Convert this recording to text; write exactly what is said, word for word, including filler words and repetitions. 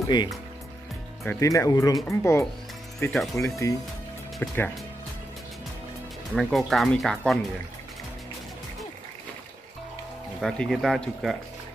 E. Jadi nek urung empuk tidak boleh dibedah. Mengko kami kakon ya. Nah, tadi kita juga.